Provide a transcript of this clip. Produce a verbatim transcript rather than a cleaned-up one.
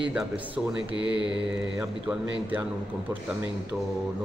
Da persone che abitualmente hanno un comportamento